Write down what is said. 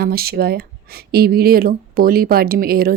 నమః శివాయ. ఈ వీడియోలో పోలీ పాడ్యం ఏ రోజు